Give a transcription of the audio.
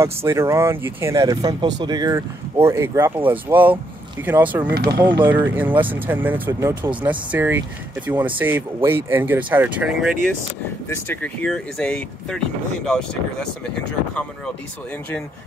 Later on, you can add a front postal digger or a grapple as well. You can also remove the whole loader in less than 10 minutes with no tools necessary if you want to save weight and get a tighter turning radius. This sticker here is a $30 million sticker. That's the Mahindra Common Rail diesel engine.